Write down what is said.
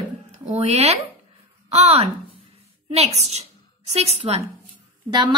O-N, on. Next, sixth one. The